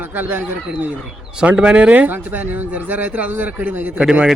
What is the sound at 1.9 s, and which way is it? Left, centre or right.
A man's voice, right.